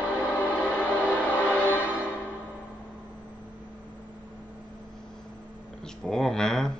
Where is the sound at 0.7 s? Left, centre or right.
Centre.